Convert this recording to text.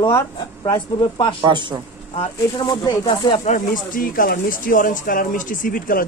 Salwar, price পড়বে 500। 500। আর এটার মধ্যে এটা আছে আপনার মিষ্টি কালার, মিষ্টি অরেঞ্জ কালার, মিষ্টি সিভিট কালার।